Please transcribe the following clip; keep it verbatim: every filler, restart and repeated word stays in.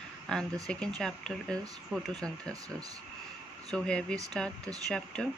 and the second chapter is photosynthesis. So here we start this chapter.